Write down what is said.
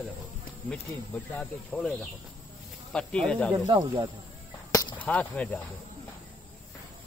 रहो, मिट्टी बचा के छोड़े रहो, पट्टी में डालो, गंदा हो जाता है, घास में डालो।